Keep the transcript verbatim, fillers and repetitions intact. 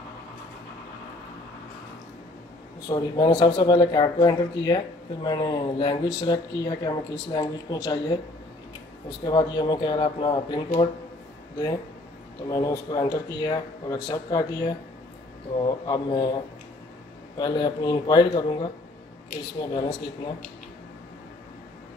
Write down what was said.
Sorry, मैंने सबसे पहले कैट को एंटर किया है, फिर मैंने लैंग्वेज सेलेक्ट किया कि हमें किस लैंग्वेज में चाहिए। उसके बाद ये हमें कह रहा है अपना पिन कोड दें, तो मैंने उसको एंटर किया और एक्सेप्ट कर दिया है। तो अब मैं पहले अपनी इंक्वायरी करूँगा कि इसमें बैलेंस कितना है।